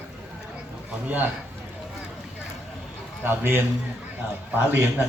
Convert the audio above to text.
ขออนุญาต กราบเรียน ป๋าเหลียงนะ